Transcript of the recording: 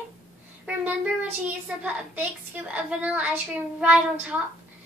Remember when she used to put a big scoop of vanilla ice cream right on top?